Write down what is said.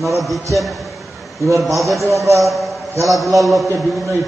ওনারা দিচ্ছেন। এবার বাজেটেও আমরা খেলাধুলার লক্ষ্যে বিভিন্ন।